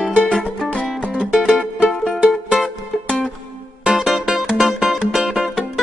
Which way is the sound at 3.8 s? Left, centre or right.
Centre.